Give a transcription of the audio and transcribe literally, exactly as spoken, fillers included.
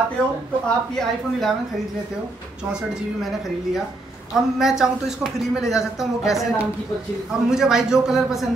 आते हो तो आप ये आईफोन इलेवन खरीद लेते हो, चौंसठ जी बी मैंने खरीद लिया। अब मैं चाहूँ तो इसको फ्री में ले जा सकता हूँ, वो कैसे? अब मुझे भाई जो कलर पसंद।